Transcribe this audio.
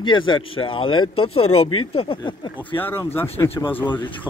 Nie zetrze, ale to co robi, to... Ofiarom zawsze trzeba złożyć.